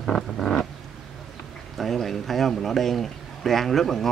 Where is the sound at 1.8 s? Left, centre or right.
Centre.